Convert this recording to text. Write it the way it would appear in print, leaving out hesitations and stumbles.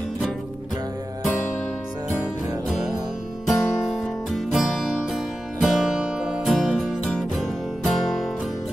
Luka yang terdalam.